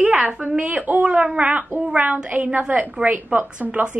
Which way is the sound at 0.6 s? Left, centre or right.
Right.